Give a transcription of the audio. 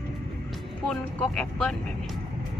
ພຸ່ນກົກແອັບເປິ້ນແບບນີ້.